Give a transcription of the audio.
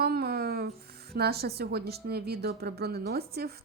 Наше сьогоднішнє відео про броненосців.